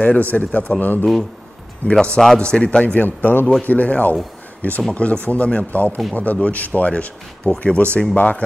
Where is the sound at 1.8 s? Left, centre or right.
Right.